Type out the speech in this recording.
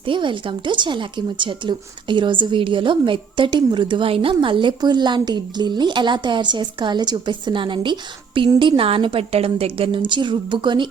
Welcome to చలాకి ముచ్చట్లు. ఈరోజు వీడియోలో మెత్తటి మృదువైన మల్లెపూలు లాంటి ఇడ్లీల్ని ఎలా తయారు చేసుకోవాలో చూపిస్తున్నానండి. పిండి నానబెట్టడం దగ్గర నుంచి రుబ్బుకొని